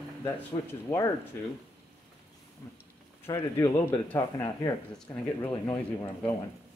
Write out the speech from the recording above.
That switch is wired to. I'm going to try to do a little bit of talking out here because it's going to get really noisy where I'm going.